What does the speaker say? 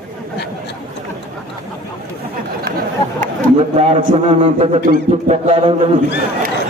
एक अर्चना नाही त्याच्यातून टिकटॉक लावलं.